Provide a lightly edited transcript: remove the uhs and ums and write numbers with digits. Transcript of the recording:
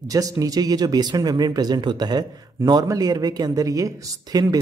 Just नीचे ये जो basement membrane present होता है, नॉर्मल एयरवे के अंदर ये थिन।